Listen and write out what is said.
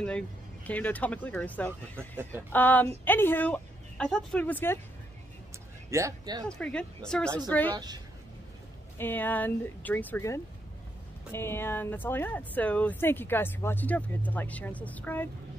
And they came to Atomic Liquor. So, anywho, I thought the food was good. Yeah. That was pretty good. Service was great. Fresh. And drinks were good. And that's all I got. So thank you guys for watching. Don't forget to like, share, and subscribe.